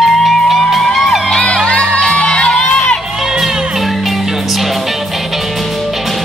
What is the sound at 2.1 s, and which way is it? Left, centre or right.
Music, left.